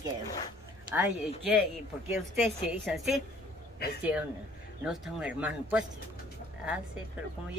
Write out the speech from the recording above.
Ay, ¿y qué? ¿Y por qué usted se hizo así? Decía, no está un hermano, pues. Ah, sí, pero como